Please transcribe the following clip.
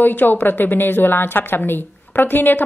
យចូលប្រទេសវេណេស៊ុយអេឡាឆាប់ៗនេះ។ ប្រធានាធិ